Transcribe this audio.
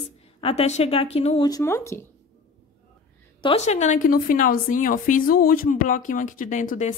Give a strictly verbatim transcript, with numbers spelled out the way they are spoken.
Até chegar aqui no último aqui. Tô chegando aqui no finalzinho, ó, fiz o último bloquinho aqui de dentro desse.